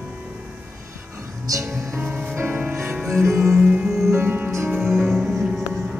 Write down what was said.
언제 외로움들은.